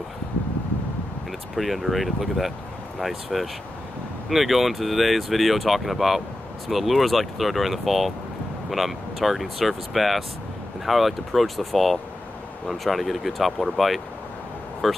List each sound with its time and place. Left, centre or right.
1.5 s speech: centre